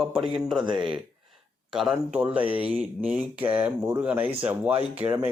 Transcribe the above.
நம்பப்படுகின்றது. கடன் தொல்லையை நீக்க முருகனை செவ்வாய்க்கிழமை.